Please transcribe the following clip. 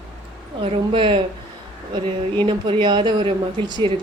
ரொம்ப ஒரு இனம் புரியாத ஒரு மகிழ்ச்சி.